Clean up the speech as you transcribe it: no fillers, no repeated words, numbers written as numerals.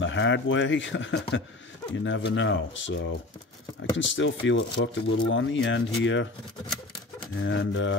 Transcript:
The hard way, you never know. So I can still feel it hooked a little on the end here. And